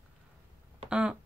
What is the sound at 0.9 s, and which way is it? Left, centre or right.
Speech, centre.